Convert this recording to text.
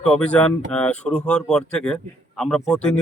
অভিযান শুরু হওয়ার পর থেকে আমরা প্রতিনিয়ত।